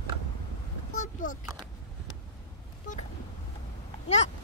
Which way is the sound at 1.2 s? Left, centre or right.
Left.